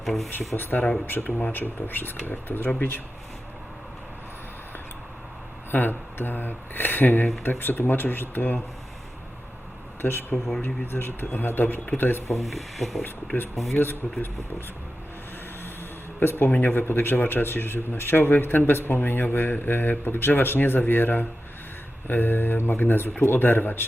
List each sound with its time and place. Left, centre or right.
0.0 s speech: centre
0.3 s a man's voice: left
5.7 s a man's voice: left
10.0 s a man's voice: left
12.4 s speech: centre
13.7 s a man's voice: left
16.2 s a man's voice: left